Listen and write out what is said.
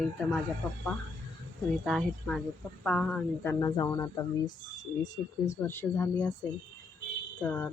इथं माझ्या पप्पा, तर इथं आहेत माझे पप्पा आणि त्यांना जाऊन आता 20-21 वर्ष झाली असेल. तर.